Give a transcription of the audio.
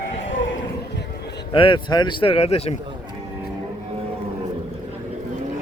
Evet, hayırlı işler kardeşim.